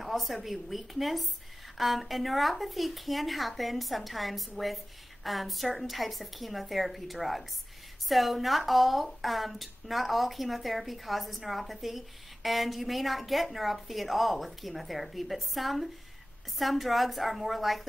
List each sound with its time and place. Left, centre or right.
0.0 s a woman's voice: centre